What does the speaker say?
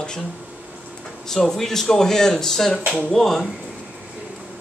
So if we just go ahead and set it for 1,